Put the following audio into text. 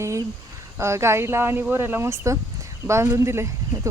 गाईला आणि गोऱ्याला मस्त बांधून दिले.